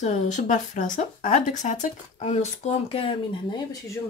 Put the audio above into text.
شبر في راسها. عاد ديك ساعتك غنلصقوهم كاملين هنايا باش يجيو.